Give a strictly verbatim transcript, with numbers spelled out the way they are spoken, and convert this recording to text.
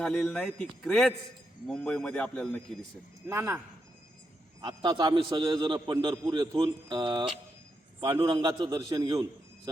झालेली नाही. ती क्रेज मुंबईमध्ये आपल्याला नक्की दिसेल. नाना. आत्ताच आम्ही सगळेजण पंढरपूर येथून अ, पांडुरंगाचं दर्शन घेऊन.